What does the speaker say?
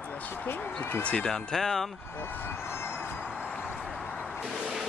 Yes, you can. You can see downtown. Yes.